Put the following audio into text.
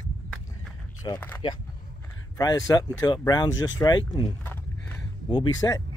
So yeah, fry this up until it browns just right and we'll be set.